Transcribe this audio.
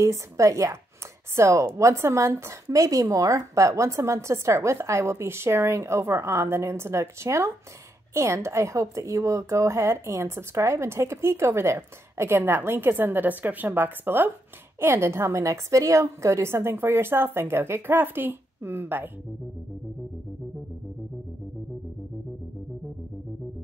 But yeah, so once a month, maybe more, but once a month to start with, I will be sharing over on the Noons and Nook channel. And I hope that you will go ahead and subscribe and take a peek over there. Again, that link is in the description box below. And until my next video, go do something for yourself and go get crafty. Bye.